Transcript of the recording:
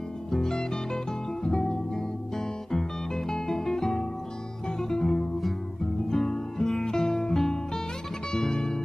(no speech)